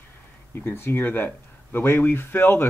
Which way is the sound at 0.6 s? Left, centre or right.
Left.